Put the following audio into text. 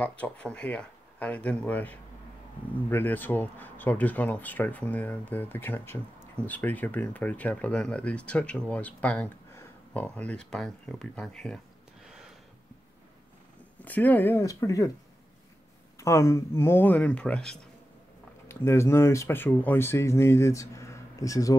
Laptop from here, and it didn't work really at all. So I've just gone off straight from the connection from the speaker, being very careful I don't let these touch, otherwise bang, well at least bang, it'll be bang here. So yeah, it's pretty good. I'm more than impressed. There's no special ICs needed. This is all.